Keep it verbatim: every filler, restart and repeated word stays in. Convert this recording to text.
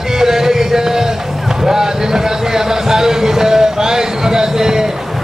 Rider kita. Wah, terima kasih Abang Sarul kita. Baik, terima kasih.